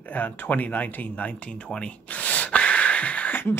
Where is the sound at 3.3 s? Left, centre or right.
Left.